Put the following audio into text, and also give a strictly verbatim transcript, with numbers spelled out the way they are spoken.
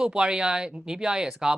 ပွာရီယာနည်းပြရဲ့စကား